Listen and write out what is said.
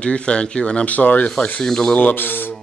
Do thank you, and I'm sorry if I seemed a little ups.